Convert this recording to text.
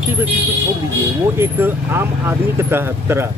Basis को छोड़ दीजिए, वो एक आम आदमी के तरह।